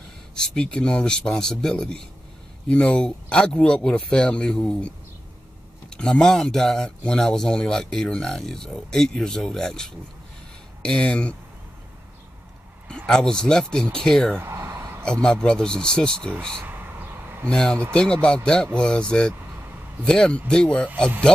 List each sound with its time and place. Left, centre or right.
0.3 s speech: centre
12.8 s speech: centre
14.4 s a sound: right
15.2 s speech: centre
17.5 s speech: centre